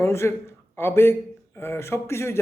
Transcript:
মানুষের আবেগ সব কিছুই।